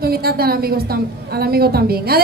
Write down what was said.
Oportunidad al amigo también.